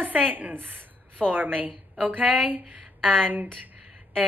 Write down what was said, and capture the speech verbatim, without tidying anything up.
A sentence for me, okay? And.